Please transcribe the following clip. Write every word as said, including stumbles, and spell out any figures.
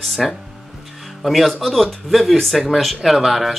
Ami az adott vevőszegmens elvárásaihoz.